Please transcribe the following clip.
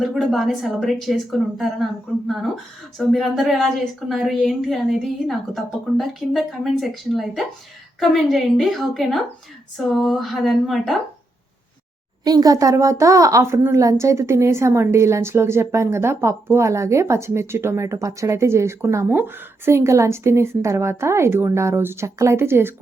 కూడా బాగానే సెలబ్రేట్ చేసుకుని ఉంటారని అనుకుంటున్నాను. సో మీరందరూ ఎలా చేసుకున్నారు ఏంటి అనేది నాకు తప్పకుండా కింద కమెంట్ సెక్షన్లో అయితే కమెంట్ చేయండి, ఓకేనా? సో అదనమాట. ఇంకా తర్వాత ఆఫ్టర్నూన్ లంచ్ అయితే తినేసామండి. లంచ్లోకి చెప్పాను కదా, పప్పు అలాగే పచ్చిమిర్చి టొమాటో పచ్చడి అయితే చేసుకున్నాము. సో ఇంకా లంచ్ తినేసిన తర్వాత ఇదిగోండి ఆ రోజు చెక్కలు అయితే చేసుకున్నాము.